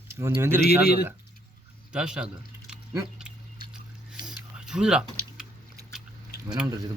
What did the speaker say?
கொஞ்சம் வந்து இரு, இரு, இரு. டேஸ்ட் ஆகுது. சுடுதுடா. வேணுன்றது.